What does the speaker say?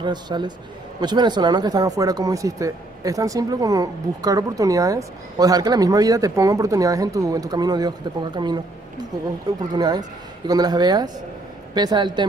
Redes sociales. Muchos venezolanos que están afuera, ¿cómo hiciste? Es tan simple como buscar oportunidades o dejar que la misma vida te ponga oportunidades en tu camino, Dios, que te ponga camino, oportunidades. Y cuando las veas, pese al tema.